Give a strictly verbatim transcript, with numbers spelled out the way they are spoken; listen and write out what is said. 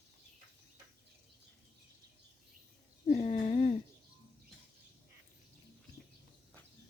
อืม